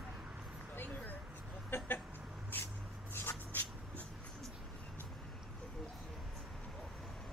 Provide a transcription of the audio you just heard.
Linger.